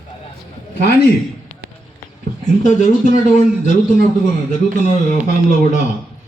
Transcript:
కానీ ఇంత జరుగుతున్న వ్యవహారంలో కూడా.